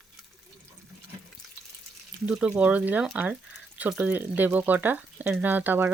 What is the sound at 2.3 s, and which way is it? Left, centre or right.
A woman's voice, centre.